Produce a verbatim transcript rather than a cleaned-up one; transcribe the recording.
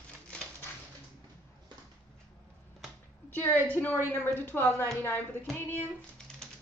Jarred Tinordi, number to twelve ninety-nine for the Canadiens.